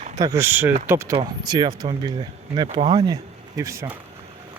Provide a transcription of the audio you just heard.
Також, тобто, ці автомобілі непогані і все.